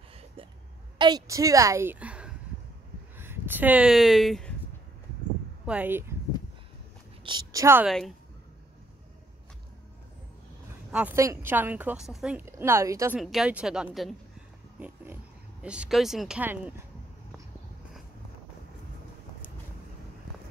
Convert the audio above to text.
828 to, wait, Charing. I think Charing Cross, I think. No, it doesn't go to London. It goes in Kent.